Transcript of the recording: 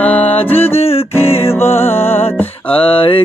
आज दिल की बात आए।